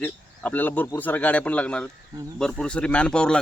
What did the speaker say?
आपल्याला भरपूर साऱ्या गाड्या पण लागणार आहेत, भरपूर सारी मॅन पॉवर.